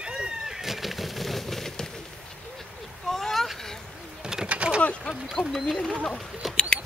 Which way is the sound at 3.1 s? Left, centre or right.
Centre.